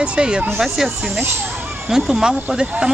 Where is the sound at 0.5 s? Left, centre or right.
Centre.